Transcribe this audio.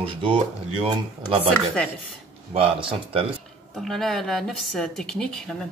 نوجدوا اليوم la baguette. الصنف الثالث. Voilà، الصنف الثالث. Donc là نفس ال technique، la même.